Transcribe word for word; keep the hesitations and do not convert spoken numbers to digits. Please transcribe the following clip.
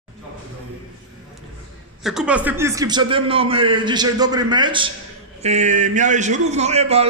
Kuba Stepnicki przede mną, dzisiaj dobry mecz. Miałeś równo ewal.